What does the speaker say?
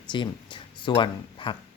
จิ้ม ส่วนผัก